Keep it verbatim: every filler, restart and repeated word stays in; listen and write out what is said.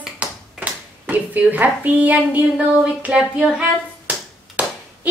If you happy and you know it, clap your hands.